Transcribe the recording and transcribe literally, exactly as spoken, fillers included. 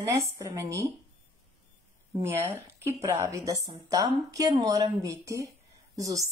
Ne spremeni, mir, ki pravi, da sem tam, kjer moram biti, z.